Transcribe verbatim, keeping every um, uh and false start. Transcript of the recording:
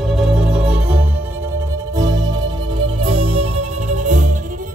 (no speech)